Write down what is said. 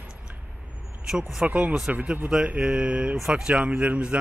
Çok ufak olmasa bile bu da ufak camilerimizden.